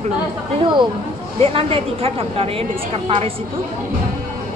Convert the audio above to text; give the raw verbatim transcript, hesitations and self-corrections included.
Belum? Belum. Di lantai tiga daftarnya, di sekretaris itu.